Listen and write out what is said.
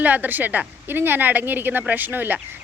ആദർശേട്ടാ, ഇനി ഞാൻ അടങ്ങിയിരിക്കുന്ന പ്രശ്നമില്ല.